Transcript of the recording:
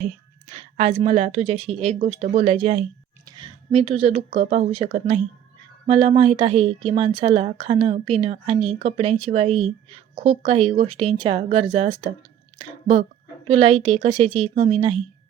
आज मला तुझ्याशी एक गोष्ट बोलायची आहे. मी तुझं दुःख पाहू शकत नाही. मला माहीत आहे की माणसाला खाणं, पिणं आणि कपड्यांशिवायही खूप काही गोष्टींच्या गरजा असतात. बघ, तुला इथे कशाचीही कमी नाही.